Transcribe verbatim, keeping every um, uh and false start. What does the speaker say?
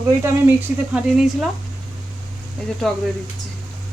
দইটা আমি মিক্সিতে ফাটিয়ে নিয়েছিলাম, এই যে টক দই দিচ্ছি।